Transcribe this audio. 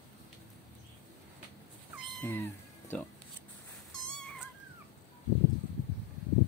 Tu.